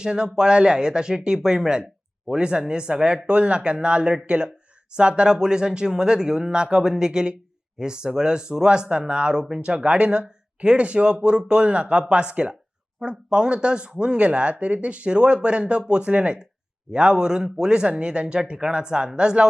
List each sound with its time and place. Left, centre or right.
0.0 s speech: centre